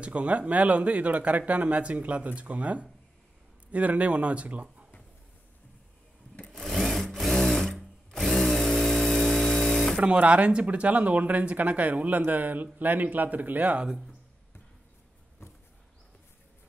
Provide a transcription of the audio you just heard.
வச்சுக்கோங்க. மேலே வந்து இதோட கரெக்டான மேட்சிங் கிளாத் வச்சுக்கோங்க. இது ரெண்டையும் ஒன்றா வச்சுக்கலாம். இப்போ நம்ம ஒரு அரை இன்ச்சு பிடிச்சாலும் அந்த 1.5 இன்ச்சு கணக்காயிரும். உள்ள அந்த லைனிங் கிளாத் இருக்கு இல்லையா, அது.